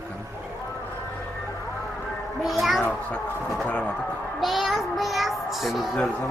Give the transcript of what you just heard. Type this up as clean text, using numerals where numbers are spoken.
Bakın. Ne Beyaz yapsak kurtaramadık. Beyaz beyaz. Temizliyoruz ama.